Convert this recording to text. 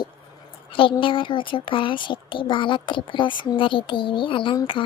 రెండవ రోజు పరాశక్తి బాలత్రిపుర సుందరి దేవి అలంకారం.